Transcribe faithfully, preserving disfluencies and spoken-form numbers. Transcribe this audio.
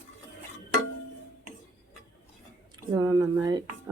ഇതൊന്ന് നന്നായി.